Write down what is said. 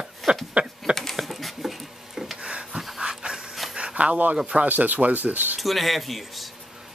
How long a process was this? 2.5 years.